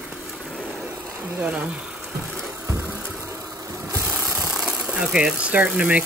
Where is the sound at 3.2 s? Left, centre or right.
Right.